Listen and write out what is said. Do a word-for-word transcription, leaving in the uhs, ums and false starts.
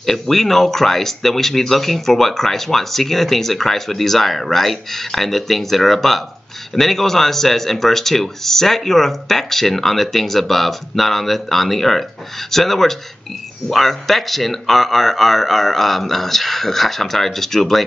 If we know Christ, then we should be looking for what Christ wants, seeking the things that Christ would desire, right? And the things that are above. And then he goes on and says in verse two, set your affection on the things above, not on the on the earth. So in other words, our affection, our, our, our, our um, uh, gosh, I'm sorry, I just drew a blank.